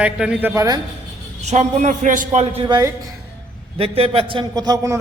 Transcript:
বাইকটা নিতে পারেন। সম্পূর্ণ ফ্রেশ কোয়ালিটির বাইক, দেখতেই পাচ্ছেন কোথাও কোনো।